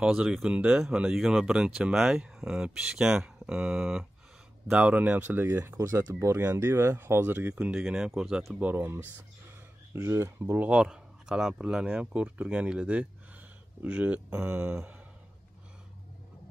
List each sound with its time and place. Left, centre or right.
0.0 s speech: centre
4.6 s speech: centre
7.7 s speech: centre
8.5 s speech: right
10.6 s speech: centre
14.3 s speech: right